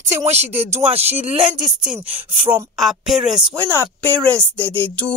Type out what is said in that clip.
Thing wey she dey do am, she learn this thing from her parents. When her parents dem dey do.